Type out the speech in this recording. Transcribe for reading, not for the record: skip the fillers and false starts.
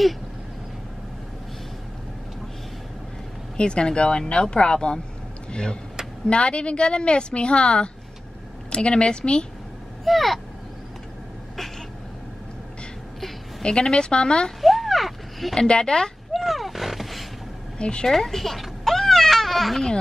He's going to go in no problem. Yep. Not even going to miss me, huh? You going to miss me? Yeah. You going to miss Mama? Yeah. And Dada? Yeah. Are you sure? Yeah.